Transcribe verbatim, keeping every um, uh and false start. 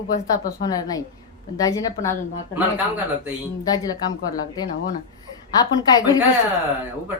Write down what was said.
उपास तापास होणार नाही. पण दाजीना पण अजून भाकर नाही मला काम करावं लागतंय. खाल्ली. दाजीला काम करावं लागतंय ना. हो ना, आपण काय घरी पण काय बसतो. उभं.